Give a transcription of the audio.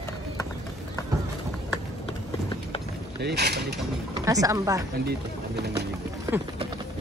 Dali, papalitan mo. Nasaan ba? Nandito sa kabilang gilid.